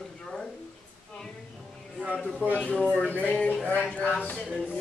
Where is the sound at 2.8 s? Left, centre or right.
Centre.